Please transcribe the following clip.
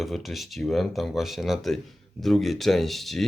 Wyczyściłem tam właśnie na tej drugiej części.